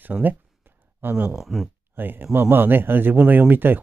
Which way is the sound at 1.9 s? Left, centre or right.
Right.